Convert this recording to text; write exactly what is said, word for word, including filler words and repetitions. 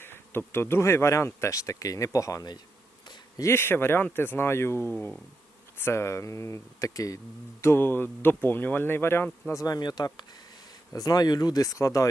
Тобто другий варіант теж такий непоганий. Є ще варіанти, знаю, це м, такий до- доповнювальний варіант, назвемо його так. Знаю, люди складають.